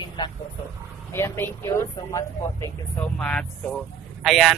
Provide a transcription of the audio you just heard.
Lang po. So, ayan, thank you so much po. Thank you so much. So, ayan.